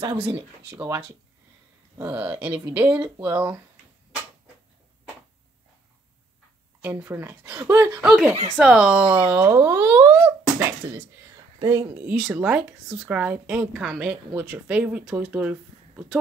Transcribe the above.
I was in it. You should go watch it. And if you did, well, and for nice. But okay, so back to this thing. You should like, subscribe, and comment what your favorite Toy Story.